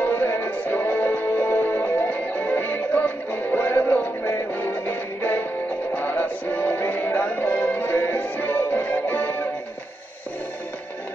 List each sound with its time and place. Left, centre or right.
0.0 s music: left